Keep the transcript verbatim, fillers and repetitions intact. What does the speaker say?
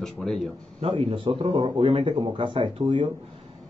Por ello. No, y nosotros, obviamente, como casa de estudio,